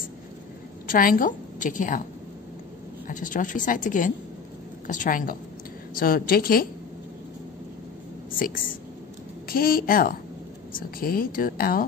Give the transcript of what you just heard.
Triangle, JKL. I just draw three sides again, because triangle. So JK, 6. KL, so K to L.